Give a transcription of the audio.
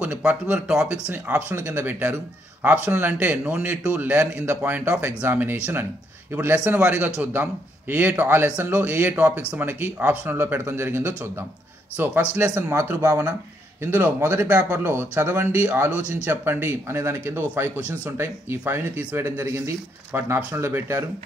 కొన్ని పర్టికులర్ టాపిక్స్ని ఆప్షన్ల కింద పెట్టారు. ఆప్షనల్ అంటే no need to learn in the point of examination అని. ఇప్పుడు లెసన్ వారీగా చూద్దాం. ఆ లెసన్లో ఏ ఏ టాపిక్స్ మనకి ఆప్షనల్లో పెడతాం జరిగిందో చూద్దాం. So first lesson మాతృభావన. ఇందులో మొదటి పేపర్లో చదవండి ఆలోచించి చెప్పండి అనే దాని కింద ఒక 5 క్వశ్చన్స్ ఉంటాయి. ఈ 5ని తీసివేయడం జరిగింది, వాటిని ఆప్షన్లో పెట్టారు.